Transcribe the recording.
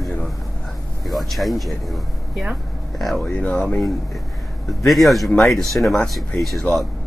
You know, you got to change it, you know. Yeah? Yeah, well, you know, I mean, the videos we've made are cinematic pieces like.